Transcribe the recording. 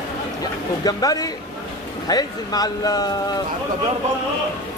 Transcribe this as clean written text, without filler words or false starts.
والجمبري هينزل مع الكافيار برضه.